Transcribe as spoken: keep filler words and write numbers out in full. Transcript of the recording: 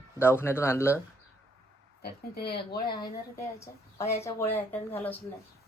दवाखान्यातून आणलं. त्यात ते गोळ्या आहे ना रे, त्याच्या पायाच्या गोळ्या आहेत, त्यानं झालं असं नाही.